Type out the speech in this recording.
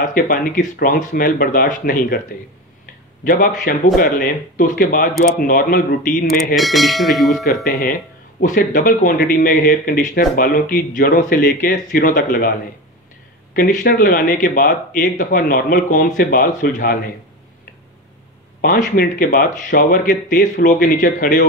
के पानी की स्ट्रॉन्ग स्मेल बर्दाश्त नहीं करते। जब आप शैम्पू कर लें तो उसके बाद जो आप नॉर्मल रूटीन में hair conditioner use करते हैं उसे डबल क्वांटिटी में हेयर कंडीशनर बालों की जड़ों से लेके सिरों तक लगा लें। कंडीशनर लगाने के बाद एक दफ़ा नॉर्मल कॉम से बाल सुलझा लें। 5 मिनट के बाद शॉवर के तेज़ फ्लो के नीचे खड़े।